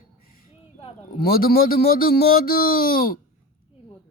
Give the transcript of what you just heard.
মধু মধু মধু মধু।